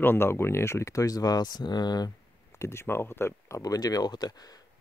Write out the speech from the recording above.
Wygląda ogólnie, jeżeli ktoś z Was kiedyś ma ochotę albo będzie miał ochotę.